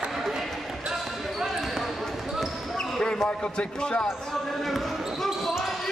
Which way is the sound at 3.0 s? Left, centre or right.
Centre.